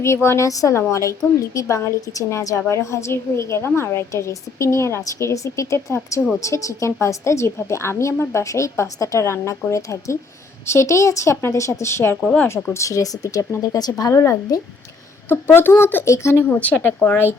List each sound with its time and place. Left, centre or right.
0.0 s a woman's voice: left
12.2 s speech: centre
12.7 s a woman's voice: left
13.6 s speech: left
14.0 s a woman's voice: left
15.3 s speech: left